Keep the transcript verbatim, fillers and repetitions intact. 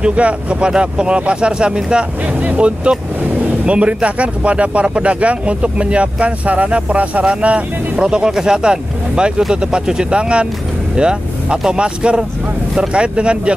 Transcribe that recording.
Juga kepada pengelola pasar saya minta untuk memerintahkan kepada para pedagang untuk menyiapkan sarana prasarana protokol kesehatan, baik itu tempat cuci tangan, ya, atau masker terkait dengan jaga.